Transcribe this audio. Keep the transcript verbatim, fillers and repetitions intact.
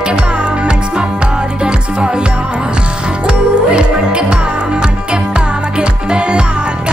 Makes my body dance for ya. Ooh, ma che ba, ma che ba, ma che bella.